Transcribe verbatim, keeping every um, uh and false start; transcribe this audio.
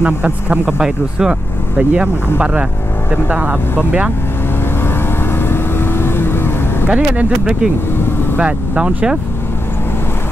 Nam kan skam ka bai rusu dan ia mengkempar tentang bembiang. Kali kan engine braking, but downshift.